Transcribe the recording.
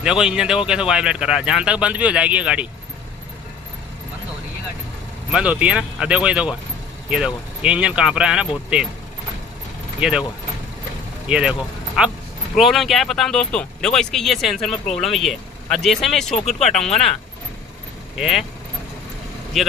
देखो इंजन देखो कैसे वाइब्रेट कर रहा है, जहाँ तक बंद भी हो जाएगी ये गाड़ी, बंद हो रही है गाड़ी, बंद होती है ना। अब देखो ये देखो ये देखो ये इंजन कांप रहा है ना बहुत तेज, ये देखो ये देखो। अब प्रॉब्लम क्या है पता है दोस्तों, देखो इसके ये सेंसर में प्रॉब्लम है ये। और जैसे मैं इस सॉकेट को हटाऊंगा ना, ये।